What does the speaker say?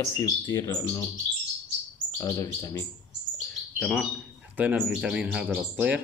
كتير لأنه هذا فيتامين. تمام، حطينا الفيتامين هذا للطير.